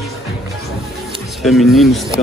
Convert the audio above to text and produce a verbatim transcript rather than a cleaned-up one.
Feminist.